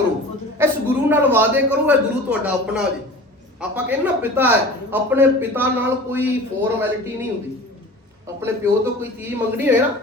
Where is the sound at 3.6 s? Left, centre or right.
Centre.